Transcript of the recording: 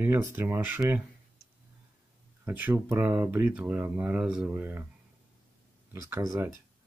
Привет, стримаши. Хочу про бритвы одноразовые рассказать.